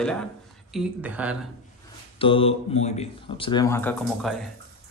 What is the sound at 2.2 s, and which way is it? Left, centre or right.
A man's voice, centre.